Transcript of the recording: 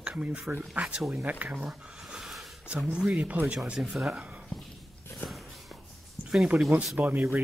Coming through at all in that camera, so I'm really apologising for that. If anybody wants to buy me a really